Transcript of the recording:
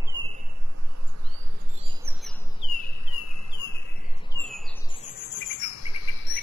(no speech)